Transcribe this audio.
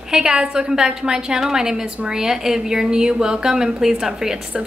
Hey guys, welcome back to my channel. My name is Maria. If you're new, welcome, and please don't forget to